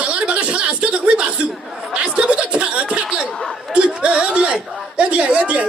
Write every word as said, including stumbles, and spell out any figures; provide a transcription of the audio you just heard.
শালার বেটা শালা, আজকে তোকে আমি বাসু, আজকে আমি তো ঠেকলাই। তুই এ দিয়ে এ দিয়ে এ দিয়ে।